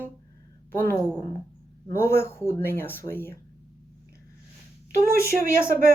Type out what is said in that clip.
По-новому, нове худнення своє. Тому що я себе